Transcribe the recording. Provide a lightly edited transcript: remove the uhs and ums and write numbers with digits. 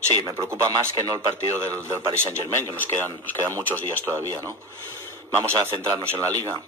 Sí, me preocupa más que no el partido del Paris Saint-Germain, que nos quedan muchos días todavía, ¿no? Vamos a centrarnos en la Liga.